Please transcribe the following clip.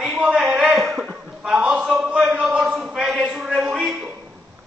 De Jerez, famoso pueblo por su feria y su rebujito.